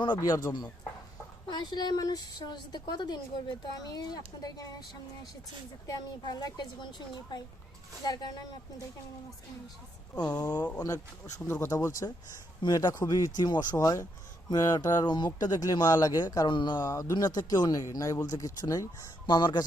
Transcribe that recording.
না বিয়ার জন্য? আসলে মানুষ সহযোগিতা কতদিন করবে, তো আমি আপনাদের ক্যামেরার সামনে এসেছি যাতে আমি ভালো একটা জীবন সঙ্গী পাই, যার কারণে আমি আপনাদের ক্যামেরার মাঝখানে এসেছি। ও, অনেক সুন্দর কথা বলছে। মেয়েটা খুবই ইতিম অসহায়। মেয়েটার মুখটা দেখলে মায়া লাগে, কারণ দুনিয়াতে কেউ নেই, নাই বলতে কিচ্ছু নেই। মামার কাছে।